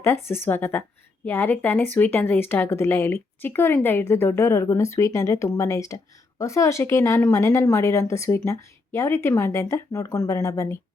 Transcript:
ಸುಸ್ವಾಗತ. ಯಾರಿಗೆ ತಾನೇ ಸ್ವೀಟ್ ಅಂದರೆ ಇಷ್ಟ ಆಗೋದಿಲ್ಲ ಹೇಳಿ? ಚಿಕ್ಕವರಿಂದ ಹಿಡಿದು ದೊಡ್ಡೋರವರೆಗೂ ಸ್ವೀಟ್ ಅಂದರೆ ತುಂಬಾ ಇಷ್ಟ. ಹೊಸ ವರ್ಷಕ್ಕೆ ನಾನು ಮನೆಯಲ್ಲಿ ಮಾಡಿರೋಂಥ ಸ್ವೀಟ್ನ ಯಾವ ರೀತಿ ಮಾಡಿದೆ ಅಂತ ನೋಡ್ಕೊಂಡು ಬರೋಣ ಬನ್ನಿ.